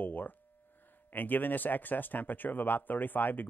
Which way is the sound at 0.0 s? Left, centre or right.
Left.